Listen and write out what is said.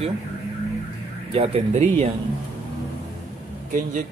Ya tendrían que inyectar.